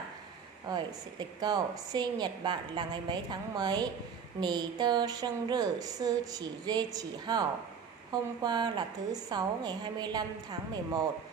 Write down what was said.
Rồi, dịch câu, sinh nhật bạn là ngày mấy tháng mấy? 你的生日是几月几号? Hôm qua là thứ sáu ngày 25 tháng 11.